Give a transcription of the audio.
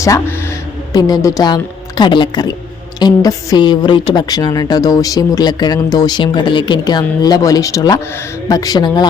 പിന്നെ എന്തിട്ടാ കടലക്കറി. എന്റെ ഫേവറേറ്റ് ഭക്ഷണമാണ് കേട്ടോ ദോശയും ഉരുളക്കിഴങ്ങും ദോശയും കടലയൊക്കെ എനിക്ക് നല്ലപോലെ ഇഷ്ടമുള്ള ഭക്ഷണങ്ങളാണ്.